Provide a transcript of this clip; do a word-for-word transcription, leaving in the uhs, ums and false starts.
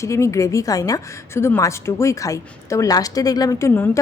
আমি গ্রেভি খাই না, শুধু মাছটুকুই খাই। তবে লাস্টে দেখলাম একটু নুনটা।